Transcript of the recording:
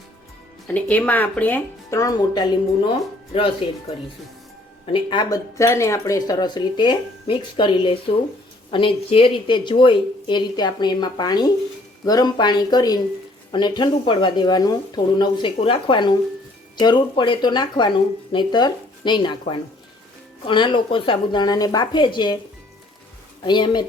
અને એમાં આપણે 3 મોટા લીંબુનો રસ એડ કરીશું અને આ બધાને આપણે સરસ રીતે મિક્સ કરી લેશું. અને જે રીતે જોઈ એ રીતે આપણે એમાં પાણી, ગરમ પાણી કરીને અને ઠંડુ પડવા દેવાનું, થોડું નવસેકું રાખવાનું. જરૂર પડે તો નાખવાનું, નહીંતર નહીં નાખવાનું. ઘણા લોકો સાબુદાણાને બાફે છે. અહીંયા મેં